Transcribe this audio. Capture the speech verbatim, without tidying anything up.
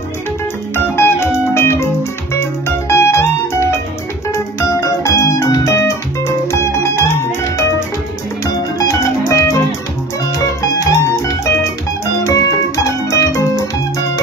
(no speech)